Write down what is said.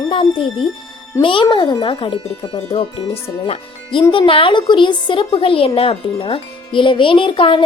2ஆம் தேதி மே மாதம் தான் கடைபிடிக்கப்படுது அப்படின்னு சொல்லலாம். இந்த நாளுக்குரிய சிறப்புகள் என்ன அப்படின்னா, இளவேநீர்.